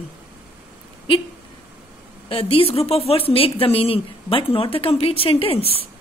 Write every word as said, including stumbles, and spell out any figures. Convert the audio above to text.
It uh, these group of words make the meaning, but not the complete sentence.